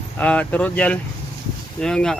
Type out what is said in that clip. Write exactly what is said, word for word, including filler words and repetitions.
Ah, Torodial. Yun nga.